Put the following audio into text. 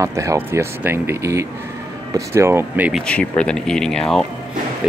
Not the healthiest thing to eat, but still maybe cheaper than eating out. They